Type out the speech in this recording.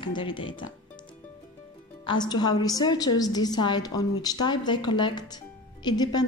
Secondary data. As to how researchers decide on which type they collect, it depends.